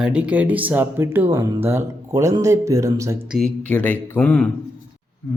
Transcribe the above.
அடிக்கடி சாப்பிட்டு வந்தால் குழந்தை பெறும் சக்தி கிடைக்கும்.